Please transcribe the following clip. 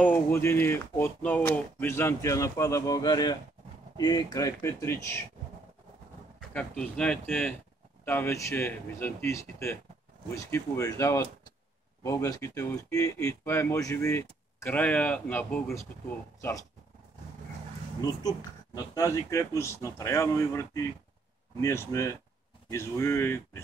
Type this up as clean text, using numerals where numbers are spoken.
Много години отново Византия напада България и край Петрич, както знаете, там вече византийските войски побеждават българските войски и това е може би края на българското царство. Но тук, на тази крепост, на Траянови врати, ние сме извоювали.